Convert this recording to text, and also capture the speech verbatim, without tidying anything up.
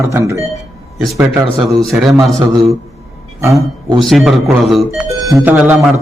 ಮಾಡ್ತಾನ್ರಿ. ಇಸ್ಪೇಟ್ ಆಡ್ಸೋದು, ಸೆರೆ ಮಾರ್ಸೋದು, ಓಸಿ ಬರ್ಕೊಳ್ಳೋದು, ಇಂಥವೆಲ್ಲ ಮಾಡ್ತಾನೆ.